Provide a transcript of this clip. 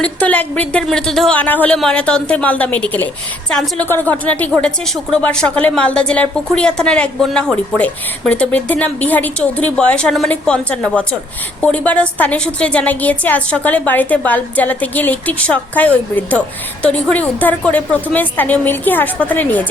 মৃত্যু এক বৃদ্ধের মৃতদেহ আনা হলো ময়নাতদন্তে মালদা মেডিকেলে। চাঞ্চল্যকর ঘটনাটি ঘটেছে শুক্রবার সকালে মালদা জেলার পুখুরিয়া থানার এক বন্যা হরিপুরে। মৃত বৃদ্ধের নাম বিহারী চৌধুরী, বয়স আনুমানিক 55 বছর। পরিবার ও স্থানীয় সূত্রে জানা গিয়েছে, আজ সকালে বাড়িতে বাল্ব জ্বালাতে গিয়ে ইলেকট্রিক শক খায় ওই বৃদ্ধ। তড়িঘড়ি উদ্ধার করে প্রথমে স্থানীয় মিল্কি হাসপাতালে নিয়ে।